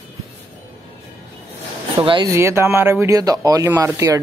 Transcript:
तो गाइज ये था हमारा video the all Maruti.